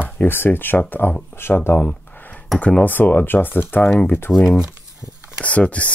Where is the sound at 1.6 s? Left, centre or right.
Left.